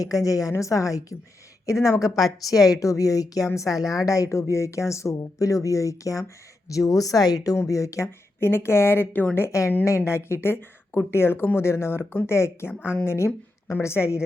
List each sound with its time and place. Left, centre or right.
0.0 s speech: left
2.5 s speech: left
7.6 s a woman's voice: left